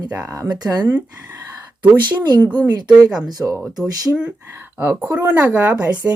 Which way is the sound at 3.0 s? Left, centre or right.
Centre.